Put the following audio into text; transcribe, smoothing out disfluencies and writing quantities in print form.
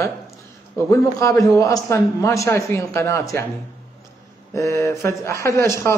وبالمقابل هو أصلا ما شايفين القناة يعني. فأحد الأشخاص.